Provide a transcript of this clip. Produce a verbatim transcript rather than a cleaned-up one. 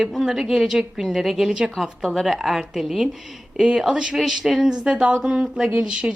Bunları gelecek günlere, gelecek haftalara erteleyin. E, alışverişlerinizde dalgınlıkla gelişecek.